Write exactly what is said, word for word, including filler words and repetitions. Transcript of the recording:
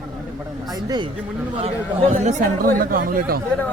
അതിന്റെ അതിന്റെ സെന്റർ ഒന്നും കാണൂല കേട്ടോ.